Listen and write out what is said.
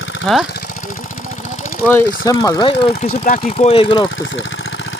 হ্যাঁ, ওই সেম মাছ ভাই, ওই কিছু টাকি কই এগুলো উঠতেছে।